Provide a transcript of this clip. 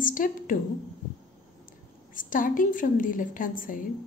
Step 2, starting from the left hand side,